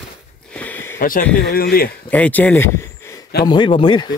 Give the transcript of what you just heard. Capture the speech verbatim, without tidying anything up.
Va a echar tiro un día. Ey, Chele. Vamos a ir, vamos a ir.